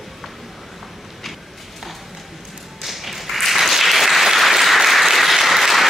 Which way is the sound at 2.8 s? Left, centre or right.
Centre.